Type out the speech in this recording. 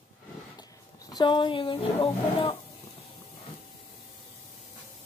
So you're going to open up.